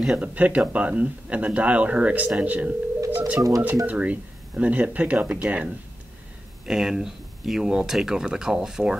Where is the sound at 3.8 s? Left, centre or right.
Centre.